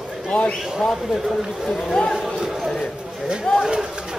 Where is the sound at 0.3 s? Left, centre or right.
Left.